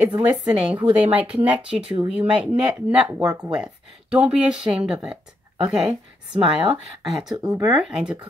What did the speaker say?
is listening, who they might connect you to, who you might network with. Don't be ashamed of it. Okay? Smile. I have to Uber. I need to